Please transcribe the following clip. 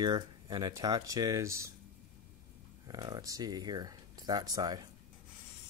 Here and attaches, let's see here, to that side.